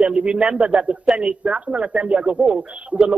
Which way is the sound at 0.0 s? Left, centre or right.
Right.